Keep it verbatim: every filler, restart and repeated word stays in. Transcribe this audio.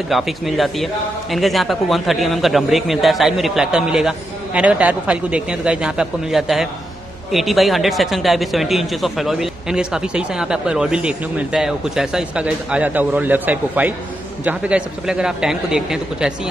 Graphics मिल जाती है। And guys यहाँ पे आपको one thirty M M का ड्रम ब्रेक मिलता है, साइड में रिफ्लेक्टर मिलेगा। एंड अगर टायर प्रोफाइल को देखते हैं तो गाइस यहाँ पे आपको मिल जाता है eighty by hundred section tyre with seventy inches of alloy wheel. And guys काफी सही से यहाँ पे आपको अलॉय व्हील देखने को मिलता है और कुछ ऐसा इसका गाइस आ जाता है overall left side profile. जहाँ पे गाइस सबसे पहले अगर आप टैंक को देखते हैं तो कुछ ऐसी।